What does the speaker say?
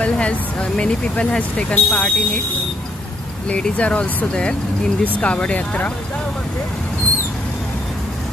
Many people has taken part in it. Ladies are also there in this Kavad Yatra.